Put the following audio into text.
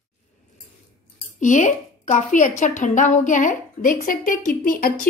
ये काफी अच्छा ठंडा हो गया है, देख सकते हैं कितनी अच्छी।